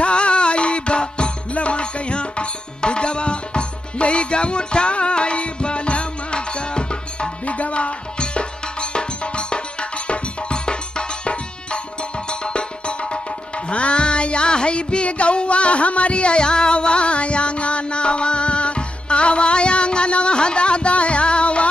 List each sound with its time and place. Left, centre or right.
0.0 s music: left
7.4 s music: left